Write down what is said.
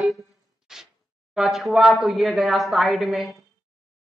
कछुआ तो ये गया साइड में।